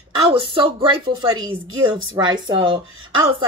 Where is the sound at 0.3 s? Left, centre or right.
Right.